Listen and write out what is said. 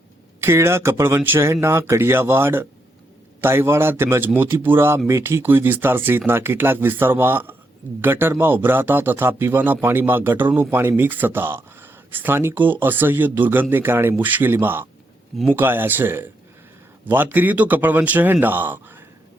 ખેડા કપડવંજ શહેરના કડિયાવાડ, તાઈવાડા તેમજ મોતીપુરા, મેઠી કોઈ વિસ્તાર સહિતના કેટલાક વિસ્તારોમાં ગટરમાં ઉભરાતા તથા પીવાના પાણીમાં ગટરનું પાણી મિક્સ થતા સ્થાનિકો અસહ્ય દુર્ગંધને કારણે મુશ્કેલીમાં મુકાયા છે. વાત કરીએ તો કપડવંજ શહેરના